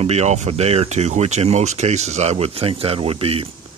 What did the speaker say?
To be off a day or two, which in most cases I would think that would be